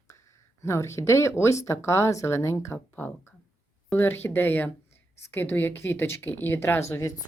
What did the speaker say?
На орхідеї ось така зелененька палка. Коли орхідея скидує квіточки і відразу від